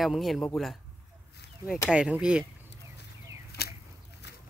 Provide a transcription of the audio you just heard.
มึงเห็นบ่บุล่ะ ไกลๆ ทั้งพี่